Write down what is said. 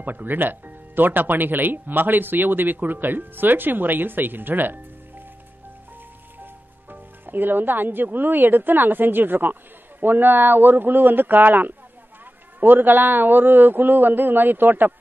பட்டுள்ளனர். தோட்டப் பணிகளை மகளிர் சுய உதவிக் குழுக்கள் சுழற்சி முறையில் செய்கின்றனர். இதில் வந்து 5 குழு எடுத்து நாங்கள் செஞ்சுட்டு இருக்கோம். ஒரு குழு வந்து காளான், ஒரு குழு வந்து இது மாதிரி தோட்டம்.